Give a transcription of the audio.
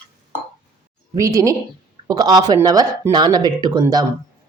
వీటిని ఒక half an hour నానబెట్టుకుందాం.